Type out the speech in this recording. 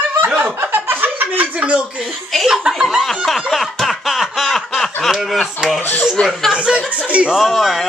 No. 8 maids a milking. 8 maids. Swimming, swimming, swimming. 6 geese. All right.